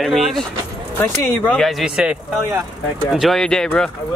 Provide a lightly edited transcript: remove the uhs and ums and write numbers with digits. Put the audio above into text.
Nice seeing you, bro. You guys be safe. Hell yeah. Thank you. Enjoy your day, bro.